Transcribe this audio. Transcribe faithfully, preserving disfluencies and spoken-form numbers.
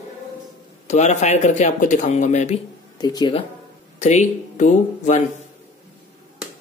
दोबारा फायर करके आपको दिखाऊंगा मैं अभी, देखिएगा। Three two one.